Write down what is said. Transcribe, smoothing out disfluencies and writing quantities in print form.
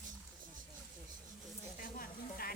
แต่ฮอดบึงกาฬ